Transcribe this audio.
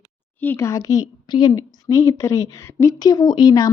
ಹೀಗಾಗಿ ಪ್ರಿಯ ಸ್ನೇಹಿತರೆ, ನಿತ್ಯವೂ ಈ ನಾಮ.